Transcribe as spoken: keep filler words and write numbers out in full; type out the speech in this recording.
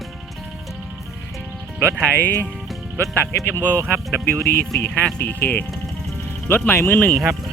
รถไถ รถตัก เอฟ เอ็ม World ครับ ดับเบิลยู ดี สี่ห้าสี่ เค รถใหม่มือหนึ่งครับ